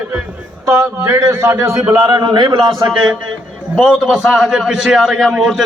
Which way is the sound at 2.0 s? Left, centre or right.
Right.